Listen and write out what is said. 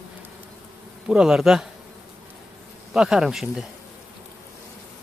Buralarda bakarım şimdi.